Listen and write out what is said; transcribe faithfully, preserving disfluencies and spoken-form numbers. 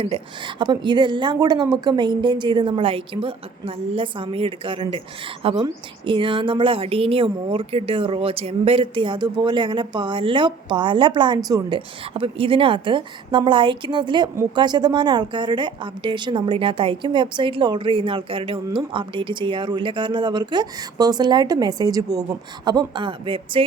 അപ്പം ഇതെല്ലാം കൂടെ നമുക്ക് മെയിൻറ്റെയിൻ ചെയ്ത് നമ്മൾ അയക്കുമ്പോൾ നല്ല സമയം എടുക്കാറുണ്ട്. അപ്പം നമ്മൾ adenium, orchid, raw ചെമ്പരത്തി, അതുപോലെ അങ്ങനെ പല പല പ്ലാന്റ്സും ഉണ്ട്. അപ്പം ഇതിനകത്ത് നമ്മൾ അയക്കുന്നതിൽ മുക്കാൽ ശതമാനം ആൾക്കാരുടെ അപ്ഡേഷൻ നമ്മളിതിനകത്ത് അയക്കും. വെബ്സൈറ്റിൽ ഓർഡർ ചെയ്യുന്ന ആൾക്കാരുടെ ഒന്നും അപ്ഡേറ്റ് ചെയ്യാറുമില്ല. കാരണം അത് അവർക്ക് പേഴ്സണലായിട്ട് മെസ്സേജ് പോകും. അപ്പം വെബ്സൈറ്റ്.